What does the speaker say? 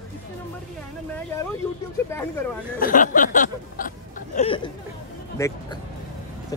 कितने नंबर की है ना, मैं कह रहा हूँ यूट्यूब से बैन करवाने। देख।